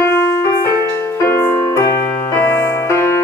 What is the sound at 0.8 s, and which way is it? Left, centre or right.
Music, left.